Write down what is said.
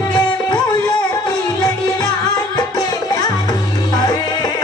फूलों की लड़ियां लगे प्यारी।